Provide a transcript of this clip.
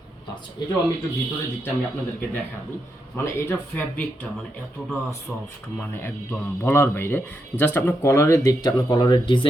আচ্ছা, এটাও আমি একটু ভিতরের দিকটা আমি আপনাদেরকে দেখা দিই। মানে এটা ফ্যাব্রিকটা মানে এতটা সফট, মানে একদম বলার বাইরে। জাস্ট আপনার কলারের দিকটা, আপনার কলারের ডিজাইন।